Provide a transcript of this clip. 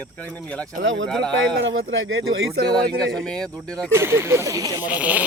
ಎತ್ಕೊಳ್ಳಿ ನಿಮ್ಗೆ ಎಲೆಕ್ಷನ್. ಅಲ್ಲ, 1 ರೂಪಾಯಿ ಇಲ್ಲ ನಮ್ಮ ಹತ್ರ, ಹಂಗೈತಿ 5,000 ಹೋದ್ರಿ. ಸ್ವಾಮಿ, ದುಡ್ಡಿರೋ ಟೀಕೆ ಮಾಡೋದು.